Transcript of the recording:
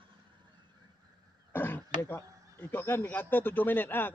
Dia ikutkan dia kata 7 minit lah.